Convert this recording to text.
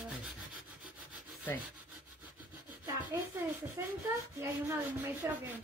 Ahí está. Sí. Está ese de 60 y hay una de un metro que...